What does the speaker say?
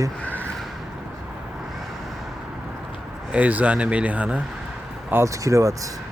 Eczane Melihan'ı 6 kW.